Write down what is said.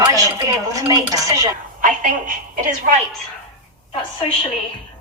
I should be able to make decisions. I think it is right that socially.